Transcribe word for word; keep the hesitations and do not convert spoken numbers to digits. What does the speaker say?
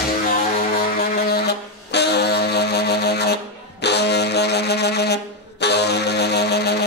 (no speech)